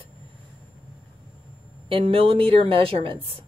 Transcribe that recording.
in millimeter measurements.